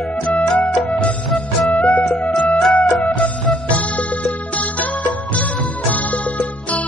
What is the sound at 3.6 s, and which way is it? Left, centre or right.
Music, left.